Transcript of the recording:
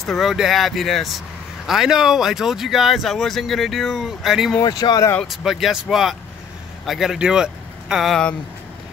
The road to happiness. I know, I told you guys I wasn't gonna do any more shout outs, but guess what? I gotta do it.